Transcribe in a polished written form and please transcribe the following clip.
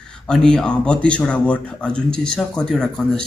अनि 32वटा वार्ड जुन चाहिँ छ, कतिवटा कन्जस्टेड।